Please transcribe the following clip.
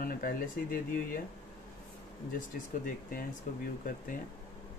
उन्होंने पहले से ही दे दी हुई है। जस्ट इसको देखते हैं, इसको व्यू करते हैं।